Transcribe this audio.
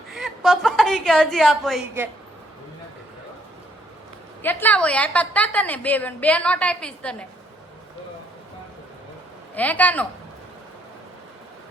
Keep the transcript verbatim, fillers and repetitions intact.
પપ્પા ઈ કે હજી આપો ઈ કે. કેટલા હોય આપ્યા તા તને? બે બે નોટ આપીશ તને. હે કાનો?